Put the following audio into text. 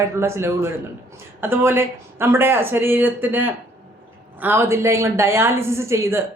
ആയിട്ടുള്ള ചിലവുകൾ വരുന്നുണ്ട്. അതുപോലെ നമ്മുടെ ശരീരത്തിന് ആവതില്ല എങ്കിൽ ഡയാലിസിസ് ചെയ്ത്.